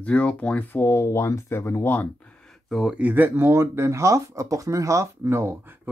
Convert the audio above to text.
0.4171. So is that more than half? Approximately half? No. So